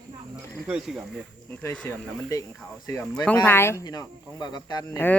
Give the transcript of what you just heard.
มันเคยเสื่อมเด้ มันเคยเสื่อมแล้วมันเด้งเขาเสื่อมไว ของไผ พี่น้องของบ่าวกัปตันเนี่ย